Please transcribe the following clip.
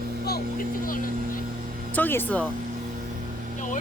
오빠 우리 찍어달랬는데. 저기 있어. 야.